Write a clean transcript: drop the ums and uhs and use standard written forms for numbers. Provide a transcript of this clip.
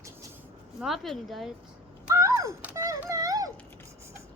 Ne yapıyorsun Hidayet?